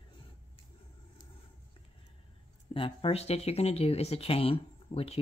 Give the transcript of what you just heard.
The first stitch you're going to do is a chain, which